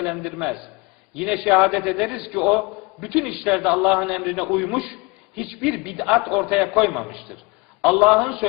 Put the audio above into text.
Gölgelendirmez. Yine şehadet ederiz ki o bütün işlerde Allah'ın emrine uymuş, hiçbir bid'at ortaya koymamıştır. Allah'ın